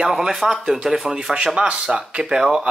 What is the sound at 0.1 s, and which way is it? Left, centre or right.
Speech, centre.